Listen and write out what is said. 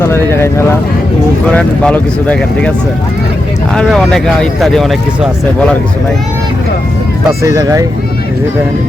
এই জায়গায় মেলা উপভোগ করেন, ভালো কিছু দেখেন, ঠিক আছে। আর অনেক ইত্যাদি অনেক কিছু আছে, বলার কিছু নাই। আছে এই জায়গায়, এই যে দেখেন।